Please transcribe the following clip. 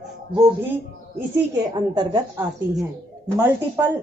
वो भी इसी के अंतर्गत आती हैं। मल्टीपल।